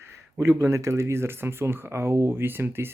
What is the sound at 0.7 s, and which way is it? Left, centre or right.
Speech, right.